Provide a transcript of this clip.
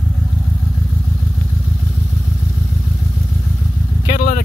Catalina.